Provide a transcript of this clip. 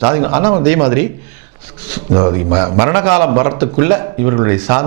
ஆனால் அதே மாதிரி மரண காலம் வரத்துக்குள்ள இவர்களுடைய சாதனை.